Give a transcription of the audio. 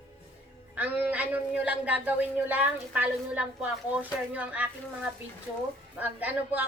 Ang ano nyo lang, gagawin nyo lang, i-follow nyo lang po ako, share nyo ang aking mga video. Mag ano po.